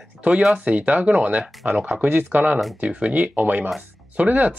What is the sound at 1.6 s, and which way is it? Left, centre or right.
Speech, right.